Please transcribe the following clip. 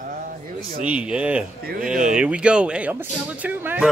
Let's see, yeah. Here we go. Hey, I'm gonna sell it too, man.